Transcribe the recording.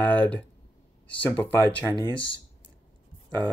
Add simplified Chinese.